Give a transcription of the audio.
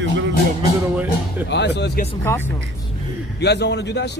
It's literally a minute away. All right, so let's get some costumes. You guys don't want to do that shit?